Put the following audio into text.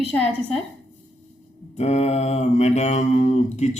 বিষয় আছে স্যার? তা ম্যাডাম, কিছু।